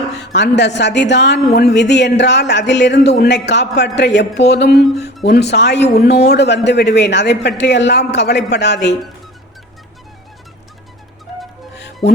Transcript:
அந்த சதிதான் உன் விதி என்றால் அதிலிருந்து உன்னை காப்பாற்ற எப்போதும் உன் சாயி உன்னோடு வந்து விடுவேன். அதை பற்றியெல்லாம் கவலைப்படாதே.